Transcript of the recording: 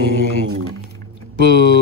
Boo.